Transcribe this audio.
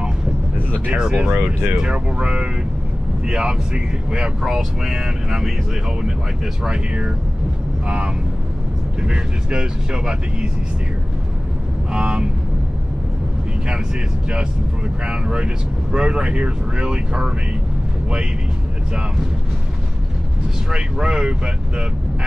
This is a terrible road too. It's a terrible road. Yeah, obviously we have crosswind, and I'm easily holding it like this right here. This goes to show about the EasySteer. You can kind of see it's adjusting for the crown of the road. This road right here is really curvy, wavy. It's a straight road, but the